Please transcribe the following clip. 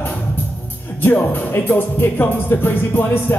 Yo, it goes, here comes the crazy blunt style.